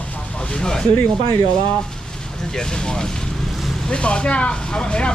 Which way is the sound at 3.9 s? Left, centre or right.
Left.